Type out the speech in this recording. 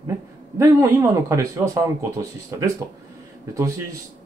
ね。でも今の彼氏は3個年下ですと。で、年